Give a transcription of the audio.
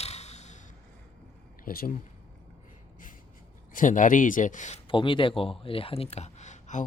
요즘 날이 이제 봄이 되고 이래 하니까 아우.